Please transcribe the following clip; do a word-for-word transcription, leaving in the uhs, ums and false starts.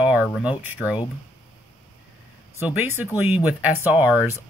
R remote strobe. So basically with S Rs,